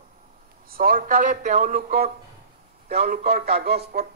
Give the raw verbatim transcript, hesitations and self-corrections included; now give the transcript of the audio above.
চৰকাৰে তেওঁলোকক তেওঁলোকৰ কাগজ পত্ৰ।